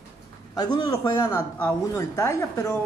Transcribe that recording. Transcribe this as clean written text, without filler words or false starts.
Algunos lo juegan a 1 el Taya, pero